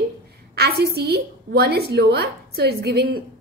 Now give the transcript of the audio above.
As you see, 1 is lower, so it's giving